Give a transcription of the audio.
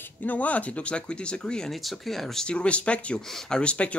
You know what? It looks like we disagree, and it's okay. I still respect you. I respect your